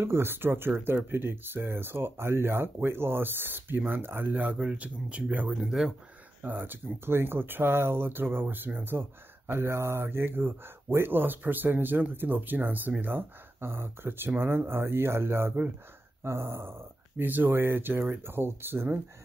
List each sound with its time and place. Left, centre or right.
0.0 s speech: right
4.6 s speech: right
5.6 s speech: centre
6.4 s speech: right
9.5 s speech: right
13.6 s speech: right
17.2 s speech: right